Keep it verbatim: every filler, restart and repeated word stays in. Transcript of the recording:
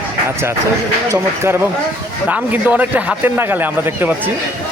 আচ্ছা আচ্ছা, চমৎকার। এবং দাম কিন্তু অনেকটা হাতের নাগালে আমরা দেখতে পাচ্ছি।